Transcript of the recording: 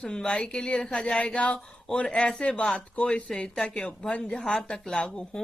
सुनवाई के लिए रखा जाएगा और ऐसे बात को इस संहिता के उपबंध जहां तक लागू हो।